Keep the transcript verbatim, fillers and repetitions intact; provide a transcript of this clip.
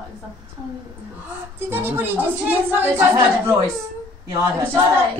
It was like a tiny little wisp. Did anybody just hear something? I heard a voice. Yeah, I heard that.